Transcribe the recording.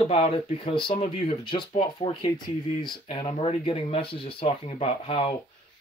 About it because some of you have just bought 4K TVs and I'm already getting messages talking about how